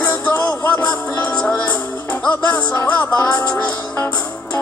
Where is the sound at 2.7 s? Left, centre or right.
Left.